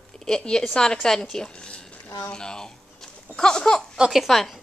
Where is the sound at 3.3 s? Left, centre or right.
Centre.